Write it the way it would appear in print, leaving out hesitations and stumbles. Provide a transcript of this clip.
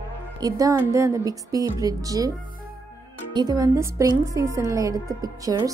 இதுதான் வந்து அந்த பிக்ஸ்பி பிரிட்ஜு. இது வந்து ஸ்ப்ரிங் சீசனில் எடுத்த பிக்சர்ஸ்.